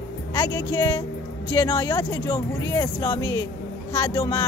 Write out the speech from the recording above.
اگه که جنایات جمهوری اسلامی حد و.